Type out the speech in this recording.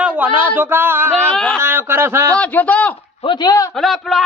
ઓના છોકરા આ ગોડાયો કરે છે. તો જોતો. શું થયું? અલે પેલો.